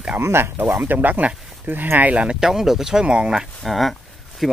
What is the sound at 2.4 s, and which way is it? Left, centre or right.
Speech, centre.